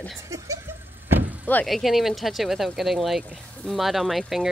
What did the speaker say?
Look, I can't even touch it without getting like mud on my finger.